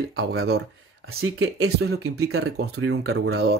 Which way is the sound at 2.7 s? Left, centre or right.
Right.